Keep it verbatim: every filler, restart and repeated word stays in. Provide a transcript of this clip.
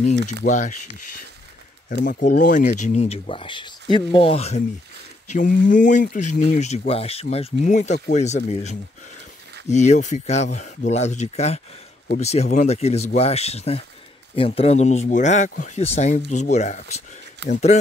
Ninho de guaxes. Era uma colônia de ninho de guaxes, enorme. Tinham muitos ninhos de guaxe, mas muita coisa mesmo. E eu ficava do lado de cá, observando aqueles guaxes, né? Entrando nos buracos e saindo dos buracos. Entrando.